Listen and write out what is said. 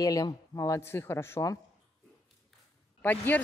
Молодцы, хорошо. Поддерживаем.